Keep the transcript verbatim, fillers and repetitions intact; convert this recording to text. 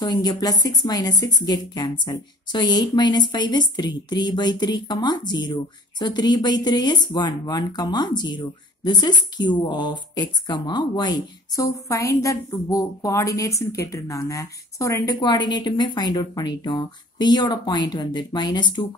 So இங்கே plus six minus six get cancel. So eight minus five is three. Three by three comma zero. So three by three is one. One comma zero. This is Q of x comma y. So find the coordinates கேட்டிருந்தாங்க. So ரெண்டு கோஆர்டினேட்டுமே find out பண்ணிட்டோம். P யோட point வந்து minus two.